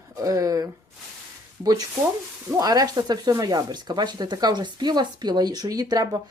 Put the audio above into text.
Бочком. Ну, а решта це все ноябрьська. Бачите, така вже спіла-спіла, що її треба.